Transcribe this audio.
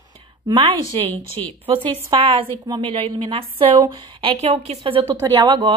Mas, gente, vocês fazem com uma melhor iluminação. É que eu quis fazer o tutorial agora.